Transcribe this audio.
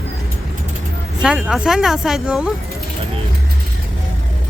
Sen de alsaydın oğlum. Ben de.